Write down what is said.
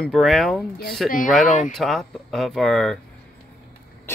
Brown, yes, sitting right on top of our.